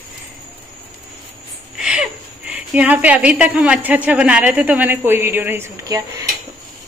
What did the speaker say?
यहाँ पे अभी तक हम अच्छा अच्छा बना रहे थे तो मैंने कोई वीडियो नहीं शूट किया।